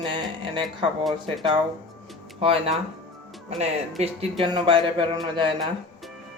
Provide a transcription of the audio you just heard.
এনে খাবো সেটাও হয় না, মানে বৃষ্টির জন্য বাইরে বেরোনো যায় না।